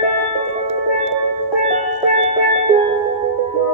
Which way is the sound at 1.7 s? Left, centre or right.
Right.